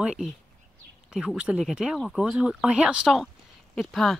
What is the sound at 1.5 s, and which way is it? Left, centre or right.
Speech, centre.